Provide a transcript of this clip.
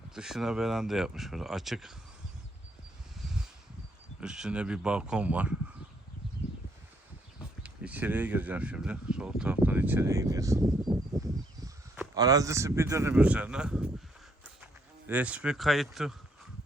Dışına veranda yapmış böyle açık. Üstünde bir balkon var. İçeriye gireceğim şimdi. Sol taraftan içeriye gidiyorsun. Arazisi bir dönüm üzerine. Resmi kayıtlı.